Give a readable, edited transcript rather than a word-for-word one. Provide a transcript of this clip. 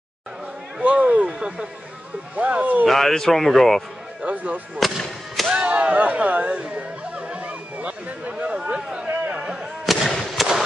Whoa! Wow. No, this one will go off. That was not smart. Ah, there we go. And then we got a ripper.